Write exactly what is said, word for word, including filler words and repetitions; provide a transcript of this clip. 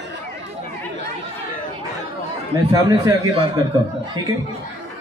मैं सामने से आके बात करता हूँ, ठीक है?